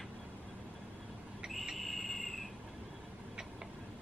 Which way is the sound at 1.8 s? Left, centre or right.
Centre.